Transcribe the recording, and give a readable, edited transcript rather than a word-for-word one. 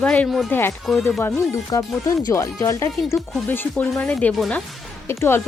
এবার এর মধ্যে অ্যাড করে দেবো আমি 2 কাপ মতন জল। জলটা কিন্তু খুব বেশি পরিমাণে দেবো না, একটু অল্প।